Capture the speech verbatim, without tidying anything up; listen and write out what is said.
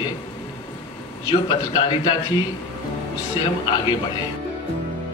जो पत्रकारिता थी उससे हम आगे बढ़े।